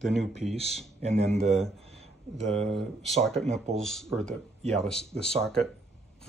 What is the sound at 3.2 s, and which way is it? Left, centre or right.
Speech, centre.